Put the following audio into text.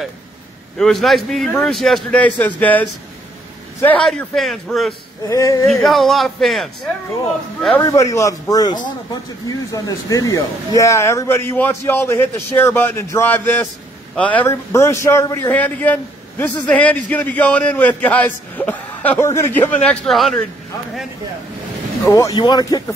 It was nice meeting Bruce yesterday, says Des. Say hi to your fans, Bruce. Hey, hey. You got a lot of fans. Cool. Everybody loves Bruce. I want a bunch of views on this video. Yeah, everybody, he wants you all to hit the share button and drive this. Bruce, show everybody your hand again. This is the hand he's going to be going in with, guys. We're going to give him an extra 100. I'm handicapped. Well, you want to kick the